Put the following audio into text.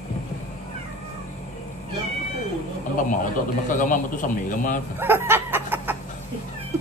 Apa mau tu baka gambar tu sami gambar.